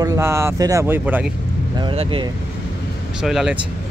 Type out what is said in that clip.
Por la acera voy por aquí. La verdad que soy la leche.